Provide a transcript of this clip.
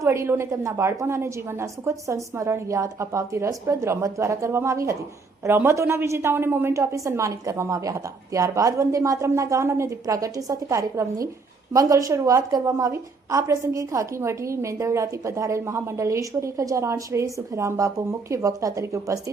વડીલોને તેમના બાળપણ અને જીવનના સુખદ સંસ્મરણ યાદ અપાવતી રસપ્રદ રમત દ્વારા કરવામાં આવી હતી. રમતોના વિજેતાઓને મોમેન્ટો આપી સન્માનિત કરવામાં આવ્યા હતા. ત્યારબાદ વંદે માતરમના ગાન અને દીપ પ્રાગટ્ય સાથે કાર્યક્રમની મંગલ શરૂઆત કરવામાં આવી. આ પ્રસંગે ખાખી મઢી મેંદરડાથી પધારેલ મહામંડલેશ્વર 1008 શ્રી સુખરામ બાપુ મુખ્ય વક્તા તરીકે ઉપસ્થિત.